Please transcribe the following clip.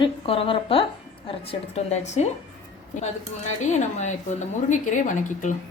கொரகொரப்பாக அரைச்சி எடுத்துகிட்டு வந்தாச்சு. அதுக்கு முன்னாடி நம்ம இப்போ இந்த முருங்கைக்கீரையை வணக்கிக்கலாம்.